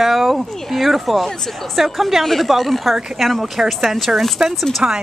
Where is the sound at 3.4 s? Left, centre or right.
Centre.